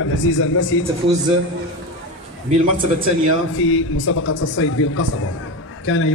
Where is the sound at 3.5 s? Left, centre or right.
Left.